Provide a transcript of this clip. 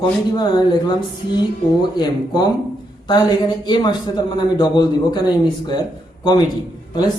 Committee বানানে লিখলাম COM কম, তাহলে এখানে এম আসছে, তার মানে আমি ডবল দিব, কেন M square committee, তাহলে।